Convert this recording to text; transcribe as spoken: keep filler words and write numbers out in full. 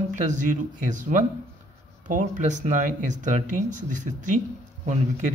plus zero is one, four plus nine is thirteen, so this is three, one we carry.